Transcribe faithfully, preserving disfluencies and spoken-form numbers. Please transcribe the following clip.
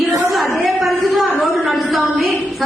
ఈ రోజు అదే పరిస్థితిలో ఆ రోడ్డు నడుస్తా ఉంది.